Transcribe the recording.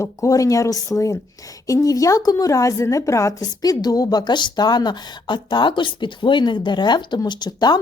Кореня рослин. І ні в якому разі не брати з-під дуба, каштана, а також з-під хвойних дерев, тому що там